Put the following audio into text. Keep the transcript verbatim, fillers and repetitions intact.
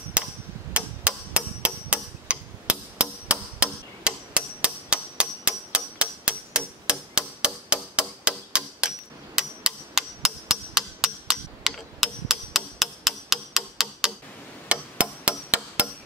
(no speech)